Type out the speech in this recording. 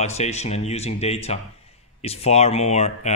And using data is far more